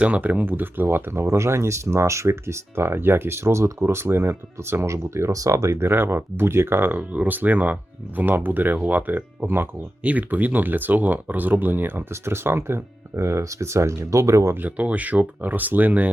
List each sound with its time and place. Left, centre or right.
0.0 s speech: centre; by 14.5 s right
14.5 s speech: centre